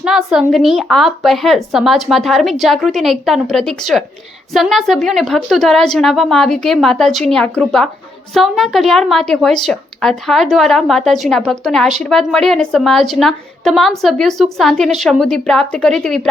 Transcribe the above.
સંઘની આ પહેલ સમાજમાં ધાર્મિક જાગૃતિ અને એકતાનું પ્રતીક છે. સંઘના સભ્યો અને ભક્તો દ્વારા જણાવવામાં આવ્યું કે માતાજીની આ કૃપા સૌના કલ્યાણ માટે હોય છે. આ થાળ દ્વારા માતાજીના ભક્તોને આશીર્વાદ મળે અને સમાજના તમામ સભ્યો સુખ, શાંતિ અને સમૃદ્ધિ પ્રાપ્ત કરે તેવી.